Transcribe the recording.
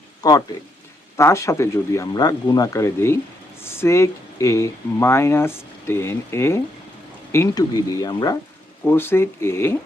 কট এ। তার সাথে যদি আমরা গুণাকারে দেই sec A minus tan A into কি দিই আমরা কোসেক এ।